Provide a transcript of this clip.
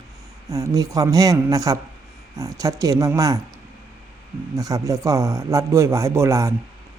มีความแห้งนะครับ ชัดเจนมากๆนะครับ แล้วก็รัดด้วยหวายโบราณ